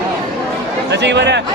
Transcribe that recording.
Nasi gimana?